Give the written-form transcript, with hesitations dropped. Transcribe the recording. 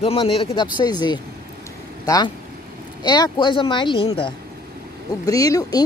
De uma maneira que dá pra vocês verem, tá? É a coisa mais linda. O brilho.